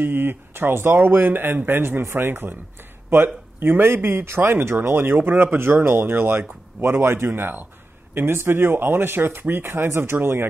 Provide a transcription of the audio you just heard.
Charles Darwin, and Benjamin Franklin. But you may be trying to journal and you open up a journal and you're like, what do I do now? In this video, I want to share three kinds of journaling.